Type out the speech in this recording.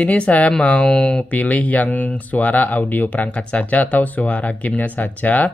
Ini saya mau pilih yang suara audio perangkat saja atau suara gamenya saja.